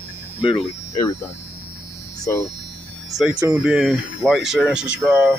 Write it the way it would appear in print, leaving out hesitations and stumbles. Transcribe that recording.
Literally everything. So stay tuned in, like, share, and subscribe.